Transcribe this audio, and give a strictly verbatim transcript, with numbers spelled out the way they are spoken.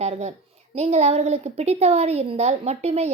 நீங்கள் அவர்களுக்கு பிடித்தவாறு இருந்தால் மட்டுமே.